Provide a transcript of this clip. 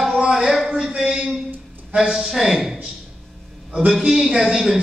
Babylon, everything has changed. The king has even